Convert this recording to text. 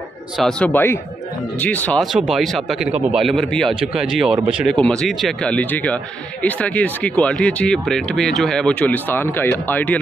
722 जी, 722 आप तक इनका मोबाइल नंबर भी आ चुका है जी। और बछड़े को मज़ीद चेक कर लीजिएगा। इस तरह की इसकी क्वालिटी अच्छी है। प्रिंट में जो है वो चोलिस्तान का आइडियल।